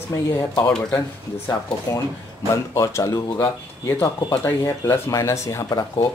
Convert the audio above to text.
इसमें यह है पावर बटन, जिससे आपको फ़ोन बंद और चालू होगा। ये तो आपको पता ही है, प्लस माइनस यहाँ पर आपको।